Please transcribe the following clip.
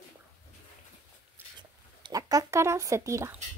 La cáscara se tira.